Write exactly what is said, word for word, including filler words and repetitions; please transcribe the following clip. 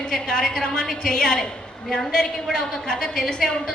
కార్యక్రమాన్ని చేయాలి. మీ అందరికీ కూడా ఒక కథ తెలిసే ఉంటుంది.